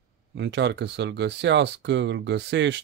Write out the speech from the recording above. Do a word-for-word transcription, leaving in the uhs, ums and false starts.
Încearcă să-l găsească, îl găsește.